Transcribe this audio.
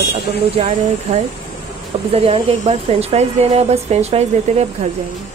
अब हम लोग जा रहे हैं घर। अब ज़रियान का एक बार फ्रेंच फ्राइज़ लेना है, बस फ्रेंच फ्राइज़ लेते हुए अब घर जाएंगे।